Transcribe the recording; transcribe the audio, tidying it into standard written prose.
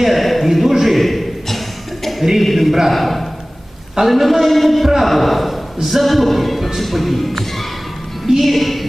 Є дуже рідним братом. Але ми маємо право забути про ці події. І